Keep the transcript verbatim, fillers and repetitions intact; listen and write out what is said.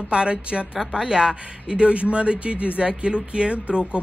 Para te atrapalhar. E Deus manda te dizer aquilo que entrou como